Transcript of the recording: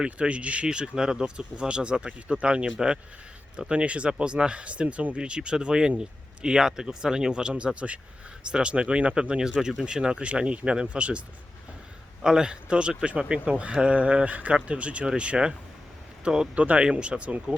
Ktoś dzisiejszych narodowców uważa za takich totalnie B, to niech się zapozna z tym, co mówili ci przedwojenni. I ja tego wcale nie uważam za coś strasznego i na pewno nie zgodziłbym się na określanie ich mianem faszystów. Ale to, że ktoś ma piękną kartę w życiorysie, to dodaje mu szacunku.